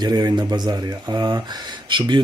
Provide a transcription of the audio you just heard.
гривень на базарі, а щоб